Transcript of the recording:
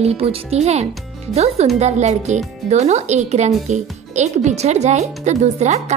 पूछती है, दो सुंदर लड़के, दोनों एक रंग के, एक बिछड़ जाए तो दूसरा।